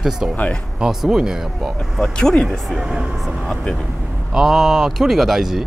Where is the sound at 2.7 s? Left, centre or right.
Centre.